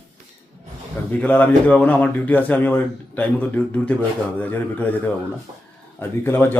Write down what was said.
কারণ বিকেলে আর আমি যেতে পারবো না, আমার ডিউটি আছে, আমি আবার টাইম মতো ডিউটিতে বেরোতে হবে, তাই জন্য বিকেলে যেতে পারবো না। আর বিকেলে আবার।